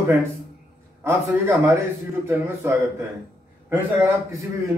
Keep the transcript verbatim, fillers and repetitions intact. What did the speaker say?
Friends, आप सभी का हमारे इस यूट्यूब चैनल में स्वागत है। फ्रेंड्स, अगर आप किसी भी।